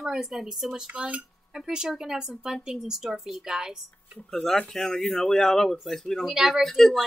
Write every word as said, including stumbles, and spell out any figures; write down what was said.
Summer is gonna be so much fun. I'm pretty sure we're gonna have some fun things in store for you guys. Because our channel, you know, we all over the place. We don't We never do one.